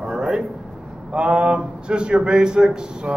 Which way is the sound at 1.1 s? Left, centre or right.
Right.